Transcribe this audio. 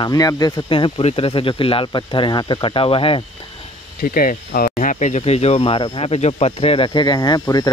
सामने आप देख सकते हैं पूरी तरह से जो कि लाल पत्थर यहाँ पे कटा हुआ है, ठीक है। और यहाँ पे जो कि जो यहाँ पे जो पत्थरे रखे गए हैं पूरी तरह।